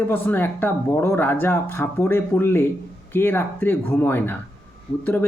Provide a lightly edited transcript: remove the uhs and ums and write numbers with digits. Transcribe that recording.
প্রশ্ন, একটা বড় রাজা ফাঁপড়ে পড়লে কে রাত্রে ঘুমোয় না? উত্তর হবে